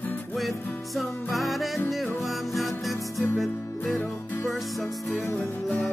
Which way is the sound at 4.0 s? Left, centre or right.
Left.